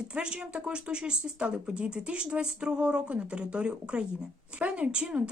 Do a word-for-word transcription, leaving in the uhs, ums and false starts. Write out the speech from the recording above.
Підтвердженням такої штучності стали події дві тисячі двадцять другого року на території України. Певним чином.